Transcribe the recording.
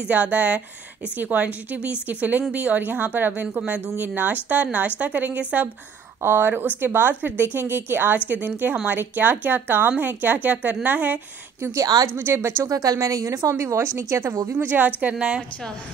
ज़्यादा है, इसकी क्वांटिटी भी, इसकी फिलिंग भी। और यहाँ पर अब इनको मैं दूंगी नाश्ता, नाश्ता करेंगे सब और उसके बाद फिर देखेंगे कि आज के दिन के हमारे क्या क्या काम हैं, क्या क्या करना है। क्योंकि आज मुझे बच्चों का कल मैंने यूनिफॉर्म भी वॉश नहीं किया था, वो भी मुझे आज करना है। अच्छा।